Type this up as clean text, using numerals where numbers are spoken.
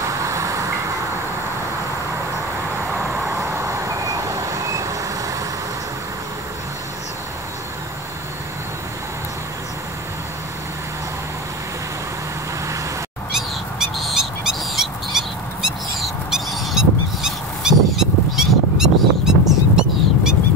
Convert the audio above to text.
(no speech)